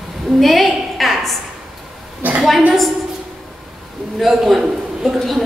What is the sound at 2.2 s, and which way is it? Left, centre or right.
Speech, right.